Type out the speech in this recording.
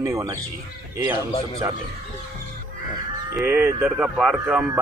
नहीं होना चाहिए, ये हम सब चाहते हैं। ये इधर का पार्क हम।